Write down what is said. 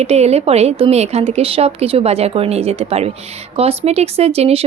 এলে পরে তুমি এখান থেকে সব কিছু বাজার করে নিয়ে যেতে পারবে। কসমেটিক্সের জিনিস।